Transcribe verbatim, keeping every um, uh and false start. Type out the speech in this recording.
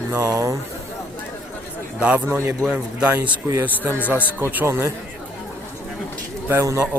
No, dawno nie byłem w Gdańsku, jestem zaskoczony. Pełno.